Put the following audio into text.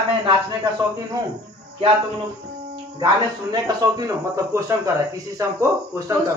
मैं नाचने का शौकीन हूँ? क्या तुम लोग गाने सुनने का शौकीन हो? मतलब क्वेश्चन कर रहा है, किसी से हमको क्वेश्चन कर।